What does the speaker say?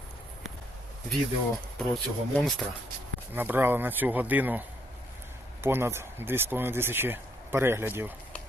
Відео про цього монстра набрало на цю годину понад 2,5 тисячі переглядів.